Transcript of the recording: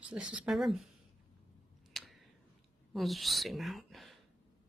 So this is my room. I'll just zoom out.